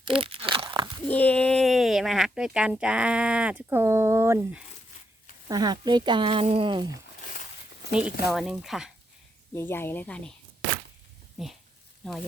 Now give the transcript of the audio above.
อึ๊บ เย่มาหักด้วยกันจ้าทุกคน มาหักด้วยกัน นี่อีกหน่อหนึ่งค่ะ ใหญ่ๆเลยค่ะนี่ นี่หน่อ